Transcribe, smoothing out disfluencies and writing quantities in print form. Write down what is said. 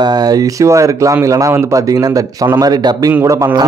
இஷ்யூவாக இருக்கலாம், இல்லைனா வந்து பார்த்தீங்கன்னா இந்த சொன்ன மாதிரி டப்பிங் கூட பண்ணலாம்.